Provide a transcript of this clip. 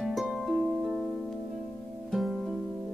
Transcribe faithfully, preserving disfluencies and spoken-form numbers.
(no speech)